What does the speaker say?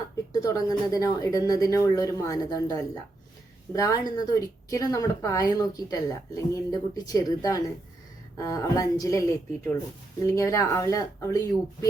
ഇട്ട് തുടങ്ങുന്നതിനോ ഇടുന്നതിനോ ഉള്ളൊരു മാനദണ്ഡമല്ല. ബ്രാ ഇടുന്നത് ഒരിക്കലും നമ്മുടെ പ്രായം നോക്കിയിട്ടല്ല. അല്ലെങ്കിൽ എന്റെ കുട്ടി ചെറുതാണ്, അവൾ 5ലല്ലേ എത്തിയിട്ടുള്ളൂ, അല്ലെങ്കിൽ അവൾ UP.